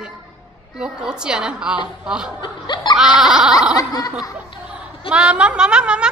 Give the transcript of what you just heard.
我过去呢，啊啊啊！妈妈妈妈妈妈。